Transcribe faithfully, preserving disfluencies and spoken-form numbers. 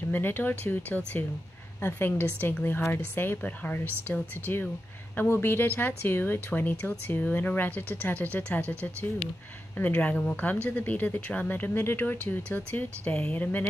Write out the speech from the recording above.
A minute or two till two, a thing distinctly hard to say, but harder still to do. And we'll beat a tattoo at twenty till two, and a rat-a-tat-tat-tat-tat-tat-two. And the dragon will come to the beat of the drum at a minute or two till two today, at a minute.